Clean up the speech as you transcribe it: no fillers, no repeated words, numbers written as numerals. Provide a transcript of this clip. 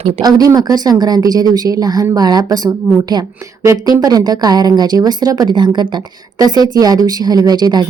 होते. अगदी मकर संक्रांतीच्या दिवशी लहान बाळापासून मोठ्या व्यक्तींपर्यंत काळ्या रंगाचे वस्त्र परिधान करतात. तसेच या दिवशी हलव्याचे दागिने.